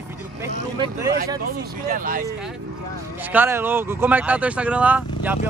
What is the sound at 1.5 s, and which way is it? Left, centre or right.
Speech, right.